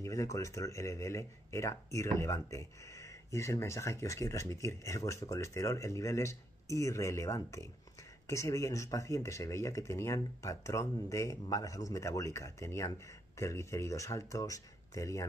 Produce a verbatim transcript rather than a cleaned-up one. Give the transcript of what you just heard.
Nivel del colesterol L D L era irrelevante. Y ese es el mensaje que os quiero transmitir. El vuestro colesterol, el nivel es irrelevante. ¿Qué se veía en esos pacientes? Se veía que tenían patrón de mala salud metabólica, tenían triglicéridos altos, tenían